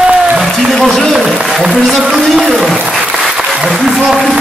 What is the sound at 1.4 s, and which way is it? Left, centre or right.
Speech, centre.